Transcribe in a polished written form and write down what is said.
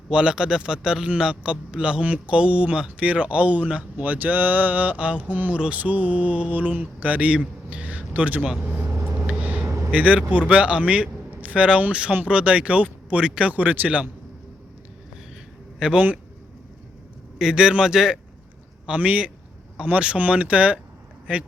ওয়ালাকাদ ফাতারনা ক্বাবলাহুম কওমা ফিরআউনা ওয়াজাআহুম রাসূলুন কারীম। তর্জমা: এদের পূর্বে আমি ফেরাউন সম্প্রদায়কেও পরীক্ষা করেছিলাম এবং এদের মাঝে আমি আমার সম্মানিত এক।